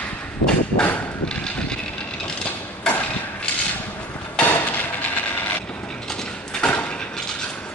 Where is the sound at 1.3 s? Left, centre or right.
Centre.